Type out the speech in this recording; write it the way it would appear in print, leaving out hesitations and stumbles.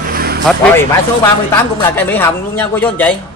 Hết. Rồi mã số 38 cũng là cây mỹ hồng luôn nha cô chú anh chị.